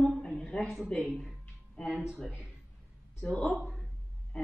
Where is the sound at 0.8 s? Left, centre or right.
Centre.